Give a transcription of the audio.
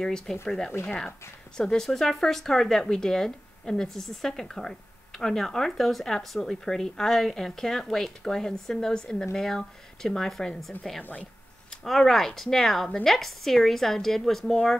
Series paper that we have. So this was our first card that we did, and this is the second card. Oh, now aren't those absolutely pretty? I can't wait to go ahead and send those in the mail to my friends and family. All right, now the next series I did was more.